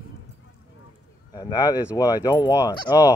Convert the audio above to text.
And that is what I don't want. Oh.